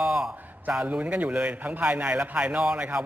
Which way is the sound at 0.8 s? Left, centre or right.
Right.